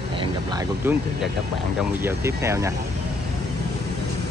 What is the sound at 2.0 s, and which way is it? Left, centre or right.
Speech, centre.